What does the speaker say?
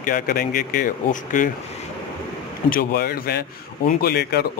क्या करेंगे कि उसके जो वर्ड्स हैं उनको लेकर।